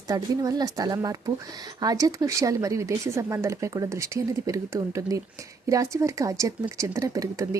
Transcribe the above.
దీనివల్ల స్థలం మార్పు, ఆధ్యాత్మిక విషయాలు మరియు విదేశీ సంబంధాలపై కూడా దృష్టి అనేది పెరుగుతూ ఉంటుంది. ఈ రాశి వారికి ఆధ్యాత్మిక చింతన పెరుగుతుంది.